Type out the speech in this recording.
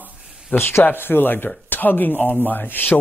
The straps feel like they're tugging on my shoulder.